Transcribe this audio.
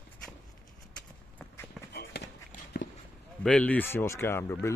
Bellissimo scambio, bellissimo.